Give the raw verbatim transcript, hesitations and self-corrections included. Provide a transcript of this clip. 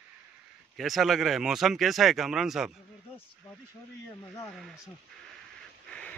कैसा लग रहा है मौसम, कैसा है कामरान साहब? जबरदस्त बारिश हो रही है, मज़ा आ रहा है मौसम।